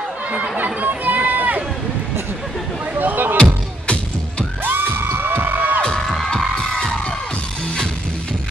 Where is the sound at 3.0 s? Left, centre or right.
Right.